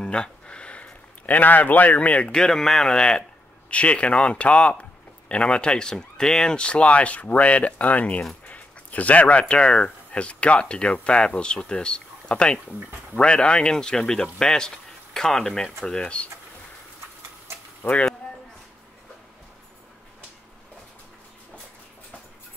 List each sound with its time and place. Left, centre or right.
0.0 s a sound: centre
2.3 s speech: centre
17.8 s speech: left